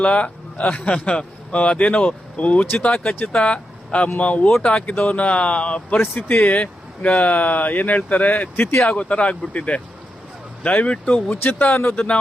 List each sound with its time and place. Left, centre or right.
0.0 s a man's voice: left